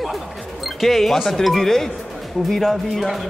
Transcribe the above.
Que isso? 4-3, virei. O vira, vira.